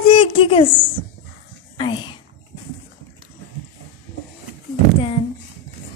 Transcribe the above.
Gigas. Ay. Then.